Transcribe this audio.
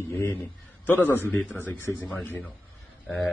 N, todas as letras aí que vocês imaginam.